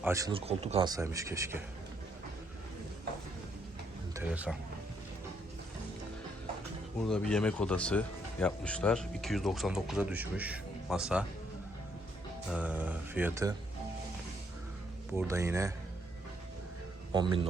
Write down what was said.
Açılır koltuk alsaymış keşke. Enteresan. Burada bir yemek odası yapmışlar. 299'a düşmüş masa fiyatı. Burada yine 10.000.